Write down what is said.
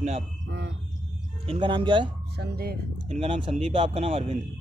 आप। हाँ। इनका नाम क्या है? संदीप। इनका नाम संदीप है, आपका नाम अरविंद।